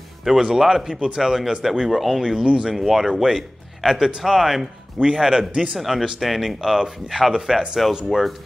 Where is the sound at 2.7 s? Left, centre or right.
Centre.